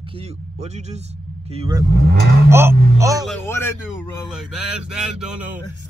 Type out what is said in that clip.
Can you, what you just, can you rap? Oh, oh. Like, what that do, bro? Like, that's don't know.